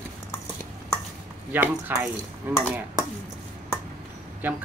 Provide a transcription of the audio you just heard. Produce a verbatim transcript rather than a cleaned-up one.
ยำไข่ไม่มาแม่ ยำ